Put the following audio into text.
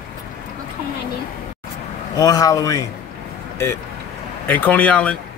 On Halloween in Coney Island.